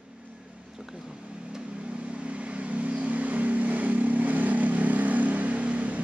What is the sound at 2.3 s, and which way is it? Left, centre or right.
Vehicle, right.